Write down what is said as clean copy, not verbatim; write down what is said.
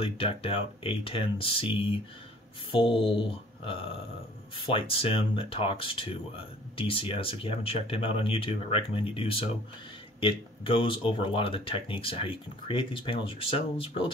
Decked out A-10C full flight sim that talks to DCS. If you haven't checked him out on YouTube, I recommend you do so. It goes over a lot of the techniques of how you can create these panels yourselves.